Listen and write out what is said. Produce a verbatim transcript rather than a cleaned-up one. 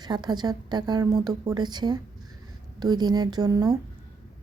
সাত হাজার টাকার মতো পড়েছে দুই দিনের জন্য।